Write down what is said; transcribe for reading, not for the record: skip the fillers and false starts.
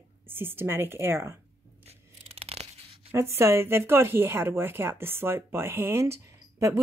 Systematic error. Right, so they've got here how to work out the slope by hand, but